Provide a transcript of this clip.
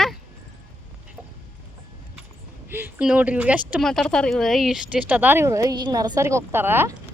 ನೋಡ್ರಿ ಇವ್ರು ಎಷ್ಟು ಮಾತಾಡ್ತಾರೆ. ಇವ್ರು ಇಷ್ಟಿಷ್ಟು ಅದಾರ. ಇವ್ರು ಈಗ ನರ್ಸರಿಗೆ ಹೋಗ್ತಾರ.